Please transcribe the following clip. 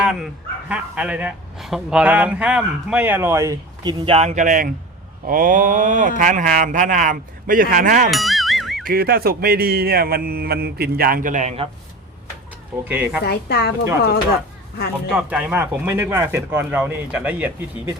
านฮะอะไรเนี่ย พอแล้ว ทานห้ามไม่อร่อยกินยางจะแรงโอ้ทานหามทานหาม ไม่ใช่ทานห้าม คือถ้าสุกไม่ดีเนี่ยมันกลิ่นยางจะแรงครับ โอเคครับ สายตาพอๆกับพัน ผมชอบใจมาก ผมไม่นึกว่าเกษตรกรเรานี่จะละเอียดพิถีพิ